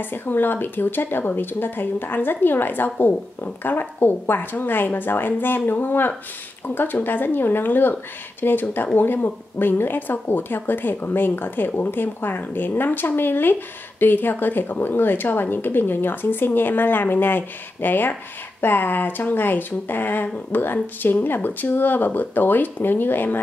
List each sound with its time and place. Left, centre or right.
0.0 s a woman's voice: left